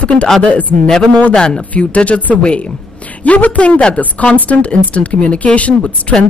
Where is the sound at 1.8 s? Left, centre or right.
Left.